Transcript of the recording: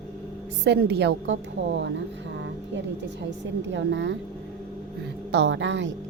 เส้นเดียวก็พอนะคะพี่อารีจะใช้เส้นเดียวนะ ต่อได้